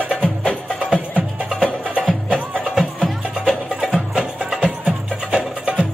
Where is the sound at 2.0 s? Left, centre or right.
Centre.